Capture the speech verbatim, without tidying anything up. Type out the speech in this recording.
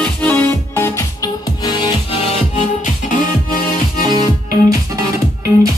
(no speech)